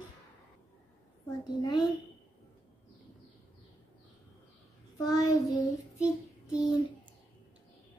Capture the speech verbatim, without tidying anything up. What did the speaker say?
Forty-nine. Five zero fifteen.